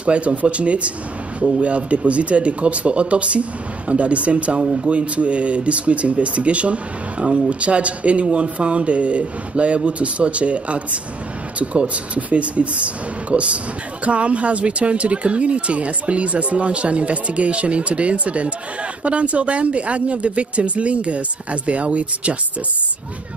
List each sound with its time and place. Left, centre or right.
0.0 s speech: right